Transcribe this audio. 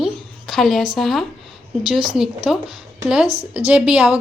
खाली असा हा ज्यूस निघतो, प्लस जे बिया.